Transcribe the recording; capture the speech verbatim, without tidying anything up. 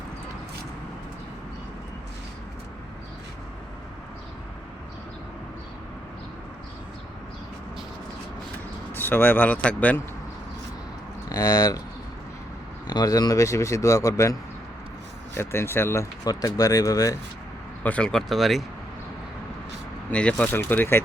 সবাই ভালো থাকবেন আর আমার জন্য বেশি বেশি দোয়া করবেন, যাতে ইনশাআল্লাহ প্রত্যেকবার এইভাবে ফসল করতে পারি, নিজে ফসল করে খাই।